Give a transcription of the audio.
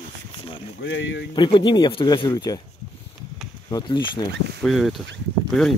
Приподними, я фотографирую тебя. Отлично. Поверни.